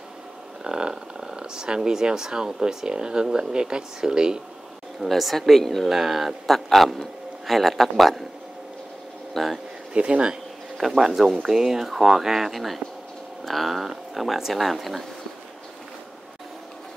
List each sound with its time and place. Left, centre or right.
0.7 s a sound: centre
1.3 s purr: centre
1.8 s speech: centre
5.0 s speech: centre
5.9 s speech: centre
6.4 s speech: centre
9.3 s speech: centre
9.9 s speech: right
10.8 s speech: centre